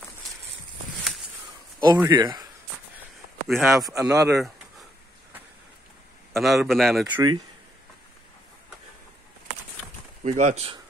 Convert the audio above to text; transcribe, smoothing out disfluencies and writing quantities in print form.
Over here, we have another banana tree. We got